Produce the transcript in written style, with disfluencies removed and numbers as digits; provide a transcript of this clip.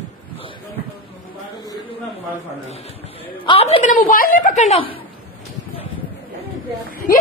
आपने मेरा मोबाइल नहीं पकड़ना। ये।